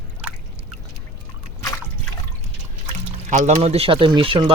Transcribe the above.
হালদা নদীর সাথে মিশ্রণ।